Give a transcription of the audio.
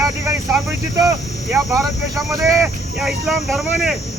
या ठिकाणी सांगू इच्छितो, या भारत देशामध्ये या इस्लाम धर्माने.